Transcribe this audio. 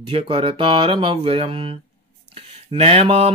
कर्तारमव्ययम्। न मां।